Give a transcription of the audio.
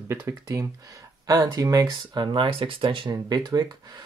Bitwig theme, and he makes a nice extension in Bitwig.